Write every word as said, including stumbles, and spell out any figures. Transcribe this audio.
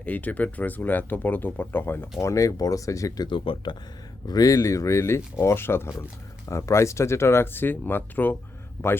এই টাইপের ড্রেসগুলো এত বড় দোপাট্টা হয় না, অনেক বড় সাইজের একটি দোপাট্টা, রিয়েলি রিয়েলি অসাধারণ। আর প্রাইসটা যেটা রাখছি মাত্র বাইশ।